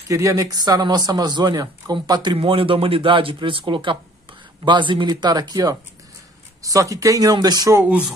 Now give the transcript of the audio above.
Queria anexar a nossa Amazônia como patrimônio da humanidade, para eles colocar base militar aqui, ó. Só que quem não deixou? Os